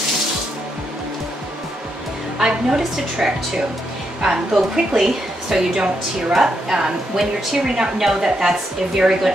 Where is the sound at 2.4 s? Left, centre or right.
Centre.